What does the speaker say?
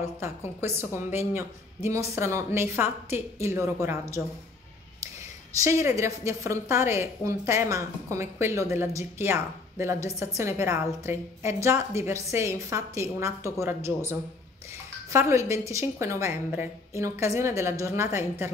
Volta con questo convegno dimostrano nei fatti il loro coraggio. Scegliere di affrontare un tema come quello della GPA, della gestazione per altri, è già di per sé infatti un atto coraggioso. Farlo il 25 novembre, in occasione della giornata internazionale